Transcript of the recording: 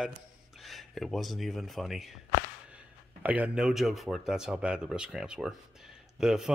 It wasn't even funny. I got no joke for it. That's how bad the wrist cramps were. The